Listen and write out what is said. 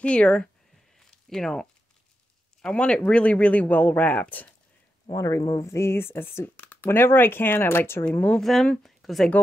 Here, you know, I want it really, really well wrapped. I want to remove these whenever I can. I like to remove them because they go